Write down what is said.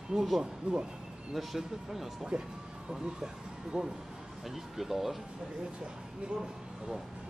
Nå går den. Nå går den. Men det skjedde et eller annet i stad. Ok, litt til. Det går nå. Han gikk ut av det, så. Ok, greit, skal jeg. Det går nå. Det går.